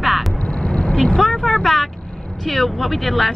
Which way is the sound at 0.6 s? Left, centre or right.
Left.